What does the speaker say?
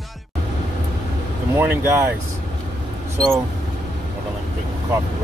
Good morning, guys. So, hold on, let me drink my coffee.